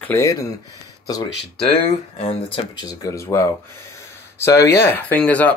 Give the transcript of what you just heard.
Cleared and does what it should do, and the temperatures are good as well. So yeah, fingers up.